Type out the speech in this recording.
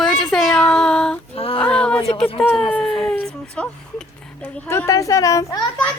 보여주세요. 아, 맛있겠다. 상처? 여기 또 딸 사람.